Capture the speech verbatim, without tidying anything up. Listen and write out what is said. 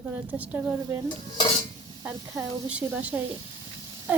করার চেষ্টা করবেন। আর খায় অবশ্যই বাসায়।